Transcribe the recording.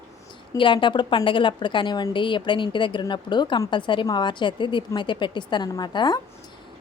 ఇలాంటప్పుడు పండగలప్పుడు కానివ్వండి, ఎప్పుడైనా ఇంటి దగ్గర ఉన్నప్పుడు కంపల్సరీ మా వారి చేతి దీపం అయితే పెట్టిస్తానమాట.